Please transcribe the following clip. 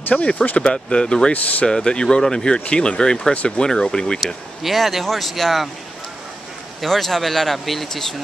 Tell me first about the race that you rode on him here at Keeneland. Very impressive winner opening weekend. Yeah, the horse have a lot of abilities.